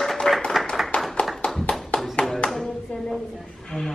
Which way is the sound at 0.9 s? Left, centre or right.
Left.